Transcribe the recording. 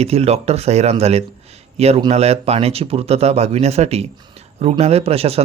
येथील डॉक्टर्स हैराण झालेत. या रुग्णालयात पाण्याची पूर्तता भागविण्यासाठी रुग्णालय प्रशासन.